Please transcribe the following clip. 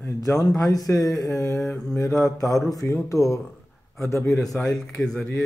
John भाई से मेरा तारुफ़ यूँ तो अदबी रसाइल के ज़रिए।